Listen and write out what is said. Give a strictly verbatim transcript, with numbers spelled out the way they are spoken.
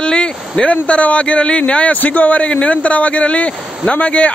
ನಿರಂತರವಾಗಿರಲಿ, ನ್ಯಾಯ ಸಿಗುವವರೆಗೆ ನಿರಂತರವಾಗಿರಲಿ. ನಮಗೆ.